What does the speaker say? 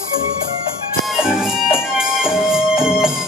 (no speech)